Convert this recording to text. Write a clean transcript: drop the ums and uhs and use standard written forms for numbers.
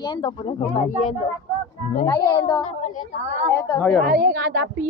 Cayendo, por eso cayendo. Cayendo. No, yo no. Alguien anda.